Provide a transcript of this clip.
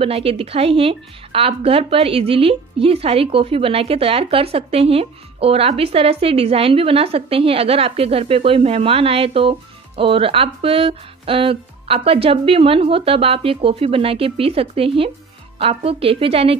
बना के दिखाई हैं। आप घर पर इजीली ये सारी कॉफ़ी बना के तैयार कर सकते हैं और आप इस तरह से डिज़ाइन भी बना सकते हैं अगर आपके घर पे कोई मेहमान आए तो। और आपका जब भी मन हो तब आप ये कॉफ़ी बना के पी सकते हैं। आपको कैफ़े जाने।